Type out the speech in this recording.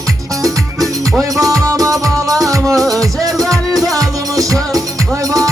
Oy bağlama bağlama zerdali dalmışım. Oy.